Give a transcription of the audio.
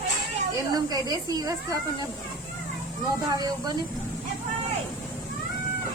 એમનું કઈ દેશી વસ્તુ આપણને નો ભાવે એવું બને.